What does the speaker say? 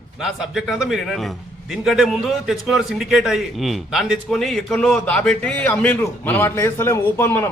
నా సబ్జెక్ట్ అంతా మీరు వినండి. దీనికంటే ముందు తెచ్చుకున్నారు సిండికేట్ అయ్యి, దాన్ని తెచ్చుకొని ఎక్కడో దాబెట్టి అమ్మిండ్రు. మనం అట్లా వేస్తలేము, ఓపెన్ మనం.